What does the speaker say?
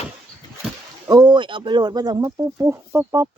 โอ้ย เอาไปโลด บ่ต้องมาปูปูป๊อปป๊อป